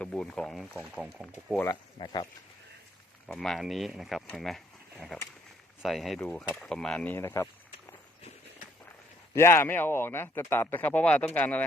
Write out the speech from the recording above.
มบูรณ์ของโกโก้ละนะครับ ประมาณนี้นะครับเห็นไหมนะครับ ใส่ให้ดูครับประมาณนี้นะครับ หญ้าไม่เอาออกนะจะตัดนะครับ เพราะว่าต้องการอะไร